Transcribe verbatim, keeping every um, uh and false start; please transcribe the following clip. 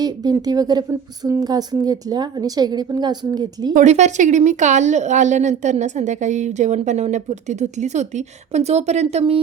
भिंती वगैरे पण पुसून घासून घेतल्या आणि शेगडी पण घासून घेतली. थोडीफार शेगडी मी काल आल्यानंतर ना संध्याकाळी जेवण बनवण्यापुरती धुतलीच होती, पण जोपर्यंत मी.